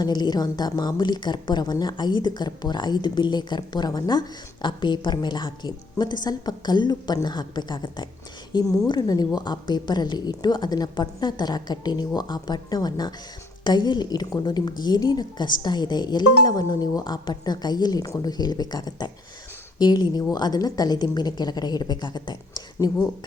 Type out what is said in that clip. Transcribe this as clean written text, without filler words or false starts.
ಮನೇಲಿ ಇರುವಂಥ ಮಾಮೂಲಿ ಕರ್ಪೂರವನ್ನು 5 ಕರ್ಪೂರ, 5 ಬಿಲ್ಲೆ ಕರ್ಪೂರವನ್ನು ಆ ಪೇಪರ್ ಮೇಲೆ ಹಾಕಿ ಮತ್ತು ಸ್ವಲ್ಪ ಕಲ್ಲುಪ್ಪನ್ನು ಹಾಕಬೇಕಾಗತ್ತೆ. ಈ ಮೂರನ್ನು ನೀವು ಆ ಪೇಪರಲ್ಲಿ ಇಟ್ಟು ಅದನ್ನು ಪಟ್ಟಣ ಥರ ಕಟ್ಟಿ ನೀವು ಆ ಪಟ್ಟಣವನ್ನು ಕೈಯಲ್ಲಿ ಇಟ್ಕೊಂಡು ನಿಮ್ಗೆ ಏನೇನು ಕಷ್ಟ ಇದೆ ಎಲ್ಲವನ್ನು ನೀವು ಆ ಪಟ್ಟಣ ಕೈಯಲ್ಲಿ ಇಟ್ಕೊಂಡು ಹೇಳಬೇಕಾಗತ್ತೆ. ಹೇಳಿ ನೀವು ಅದನ್ನು ತಲೆದಿಂಬಿನ ಕೆಳಗಡೆ ಇಡಬೇಕಾಗತ್ತೆ. ನೀವು.